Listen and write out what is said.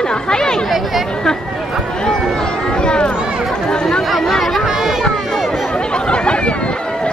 早い。なんか前。